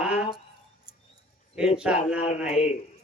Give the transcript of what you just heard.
हे चालणार नाही.